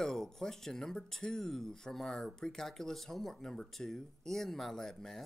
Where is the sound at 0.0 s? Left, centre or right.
Centre.